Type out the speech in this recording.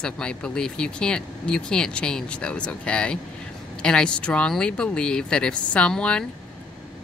Of my belief. You can't change those, okay? And I strongly believe that if someone